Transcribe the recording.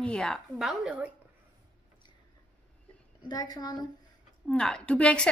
Ja. Bavnehøj. Der er ikke så meget nu. Nej, du bliver ikke.